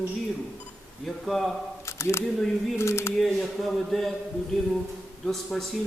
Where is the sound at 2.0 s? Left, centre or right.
Left.